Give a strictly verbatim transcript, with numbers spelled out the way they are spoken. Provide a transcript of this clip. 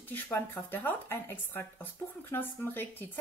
Die Spannkraft der Haut, ein Extrakt aus Buchenknospen regt die